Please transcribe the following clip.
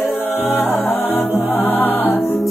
Ελλάδα.